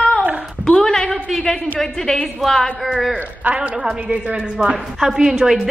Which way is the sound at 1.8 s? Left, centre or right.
Centre.